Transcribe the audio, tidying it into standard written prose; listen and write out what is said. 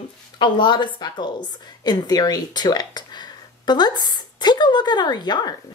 A lot of speckles in theory to it. But let's take a look at our yarn.